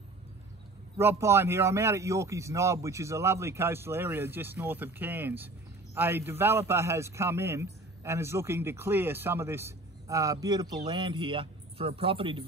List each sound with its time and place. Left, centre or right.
0.9 s a man's voice: centre